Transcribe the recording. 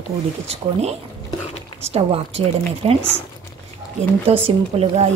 ఉడికించుకొని stove off చేయడమే friends. ఎంతో సింపుల్గా.